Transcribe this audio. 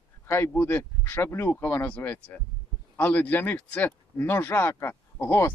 Хай буде шаблюка вона зветься. Але для них це ножака, гостра.